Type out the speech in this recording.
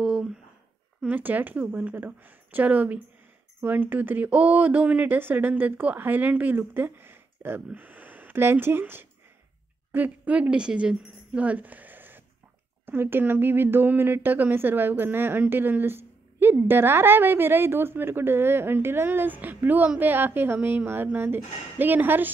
मैं चैट क्यों बंद कर रहा हूँ? चलो अभी 1 2 3, ओ 2 मिनट है सडन डेथ को। आइलैंड पे ही रुकते हैं। Plan change, quick quick decision lol. लेकिन अभी भी 2 मिनट तक हमें सर्वाइव करना है अनटिल अनलेस। ये डरा रहा है भाई मेरा ही दोस्त मेरे को डरा है, until unless blue हम पे आके हमें ही मार ना दे। लेकिन हर।